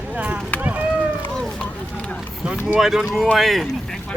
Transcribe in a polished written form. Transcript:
โดนมวยโดนมวย